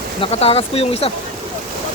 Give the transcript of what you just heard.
Nakatakas po yung isa.